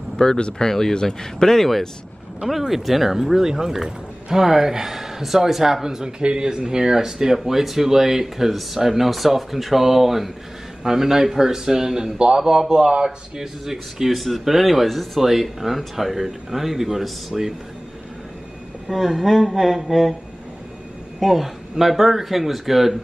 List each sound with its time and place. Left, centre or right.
0.2 s speech: centre
2.4 s speech: centre
6.1 s a man's voice: right; by 14.1 s centre
14.1 s speech: centre
18.9 s speech: centre
21.2 s speech: centre